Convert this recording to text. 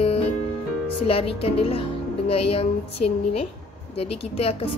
Selarikan dia lah dengan yang chain ni. Jadi kita akan